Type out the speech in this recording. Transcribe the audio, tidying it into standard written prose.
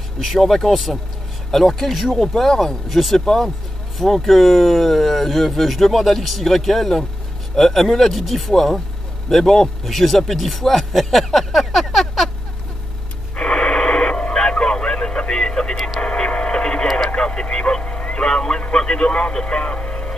Je suis en vacances. Alors quel jour on part? Je sais pas. Faut que je demande à l'XYL. Elle me l'a dit 10 fois. Hein. Mais bon, j'ai zappé 10 fois. D'accord, ouais, mais ça fait du bien les vacances. Et puis bon, tu vas moins croiser de monde, ça.